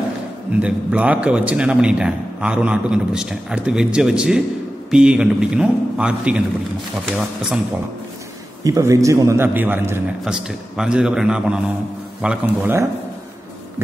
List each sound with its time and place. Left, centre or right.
0.6 s a man's voice: centre
8.6 s a man's voice: centre